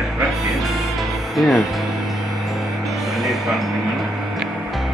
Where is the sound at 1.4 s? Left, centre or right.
Centre.